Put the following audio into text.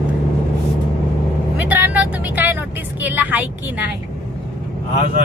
मित्रांनो, तुम्ही काय नोटीस केलं हाय की नाही? आज.